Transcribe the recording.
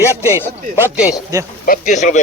31, 32, 32 रुपये.